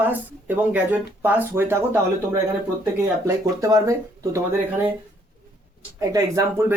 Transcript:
Pass এবং graduate pass হয়ে থাকো, তাহলে তোমরা এখানে প্রত্যেকেই অ্যাপ্লাই করতে পারবে। তো তোমাদের এখানে একটা এক্সাম্পল।